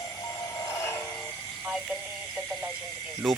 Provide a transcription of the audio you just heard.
I believe that the legend is ดู